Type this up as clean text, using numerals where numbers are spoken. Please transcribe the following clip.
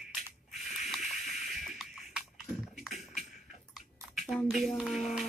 Zambia.